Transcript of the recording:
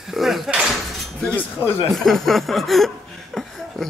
Deze gozer.